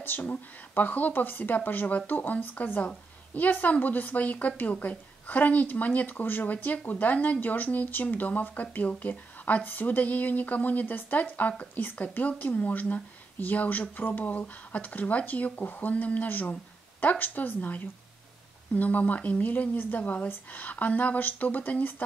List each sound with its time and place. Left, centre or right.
0.0 s a woman's voice: left